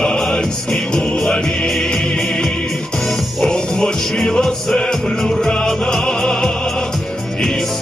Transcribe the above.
Булаві, обмочила землю рана. І